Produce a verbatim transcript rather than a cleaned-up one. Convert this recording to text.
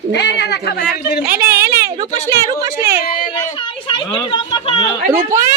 এলে এলে রূপস লে, রূপস লে, রূপস।